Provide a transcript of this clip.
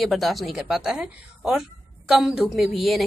ये बर्दाश्त नहीं कर पाता है और कम धूप में भी ये नहीं।